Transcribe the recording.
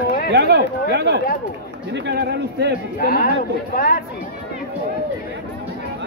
Tiago, Tiago, tiene que agarrarlo usted, porque usted es más alto. Muy fácil.